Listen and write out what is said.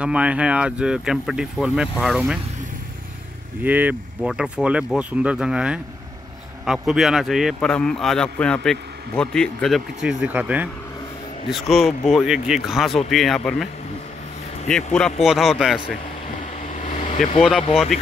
हम आए हैं आज केम्प्टी फॉल में, पहाड़ों में। ये वाटरफॉल है, बहुत सुंदर जगह है, आपको भी आना चाहिए। पर हम आज आपको यहाँ पे एक बहुत ही गजब की चीज़ दिखाते हैं, जिसको वो एक ये घास होती है यहाँ पर में, ये एक पूरा पौधा होता है ऐसे। ये पौधा बहुत ही